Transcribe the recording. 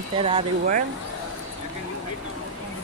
Ferrari World.